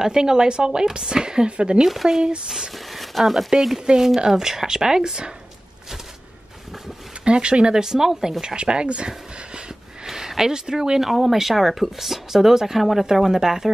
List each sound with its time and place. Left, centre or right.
0.0 s speech: right
2.7 s a sound: centre
3.4 s speech: centre
7.2 s speech: right
7.7 s speech: centre
8.5 s speech: right
10.0 s speech: centre